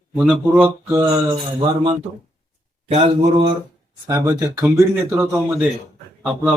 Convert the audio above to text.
मनपूर्वक आभार मानतो. त्याचबरोबर साहेबांच्या खंबीर नेतृत्वामध्ये आपला.